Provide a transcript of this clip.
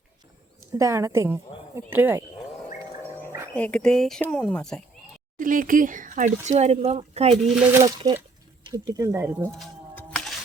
ഇതാണ് തെങ്ങ്. ഇത്രയുമായി, ഏകദേശം 3 മാസമായി. ഇതിലേക്ക് അടിച്ചു വരുമ്പം കരിയിലകളൊക്കെ ഇട്ടിട്ടുണ്ടായിരുന്നു.